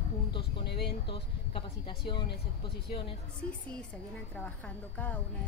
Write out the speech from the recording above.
Juntos con eventos, capacitaciones, exposiciones. Sí, se vienen trabajando cada una.